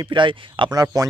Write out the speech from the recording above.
প্রায় আপনার।